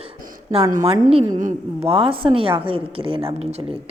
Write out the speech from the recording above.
நான் மண்ணில் வாசனையாக இருக்கிறேன் அப்படின்னு சொல்லிட்டு.